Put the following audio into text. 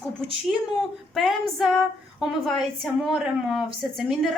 Пучину, пемза, омивається морем, все це мінерал.